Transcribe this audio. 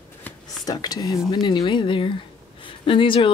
Stuck to him. But anyway, there. And these are